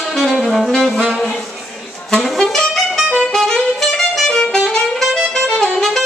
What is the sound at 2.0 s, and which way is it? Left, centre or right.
Saxophone, centre.